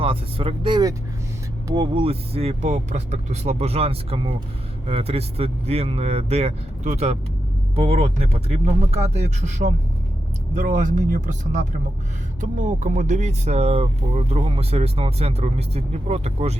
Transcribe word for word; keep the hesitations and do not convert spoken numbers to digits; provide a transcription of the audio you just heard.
Сорок дев'ять по вулиці, по проспекту Слобожанському, е, тридцять один Д. Тут е, поворот не потрібно вмикати, якщо що. Дорога змінює просто напрямок. Тому, кому дивіться, по другому сервісному центру в місті Дніпро також.